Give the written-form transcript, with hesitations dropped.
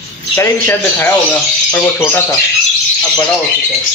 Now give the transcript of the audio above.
पहले भी शायद दिखाया होगा पर वो छोटा था, अब बड़ा हो चुका है।